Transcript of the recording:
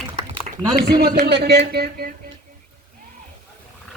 ನರಸಿಂಹ ತಂಡಕ್ಕೆ.